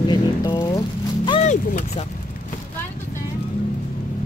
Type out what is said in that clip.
Ganito. Ay, bumagsak.